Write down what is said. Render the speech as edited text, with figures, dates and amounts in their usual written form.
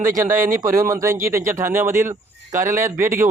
चंडा यांनी परिवहन मंत्र्यांची त्यांच्या ठाण्यामधील कार्यालयात भेट घेऊन.